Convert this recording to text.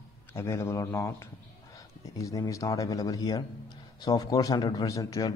Available or not. His name is not available here. So of course Android version 12.